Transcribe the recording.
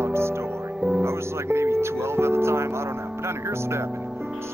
Story. I was like maybe 12 at the time. I don't know. But anyway, here's what happened.